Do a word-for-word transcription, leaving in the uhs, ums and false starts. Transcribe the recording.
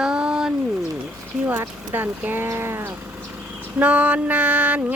ต้น ที่วัดดอนแก้ว นอนนาน